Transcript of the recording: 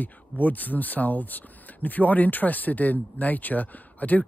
Woods themselves. And if you are interested in nature, I do